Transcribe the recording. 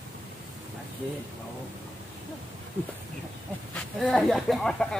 Sakit, bau.